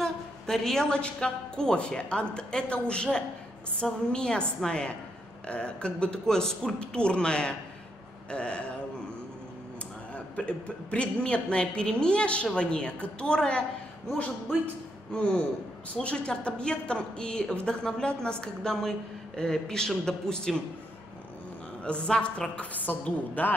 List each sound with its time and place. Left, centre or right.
0.0 s a man's voice: centre
10.1 s a man's voice: left
15.1 s a man's voice: centre
21.8 s a woman's voice: centre